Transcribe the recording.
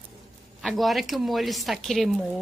Agora que o molho está cremoso,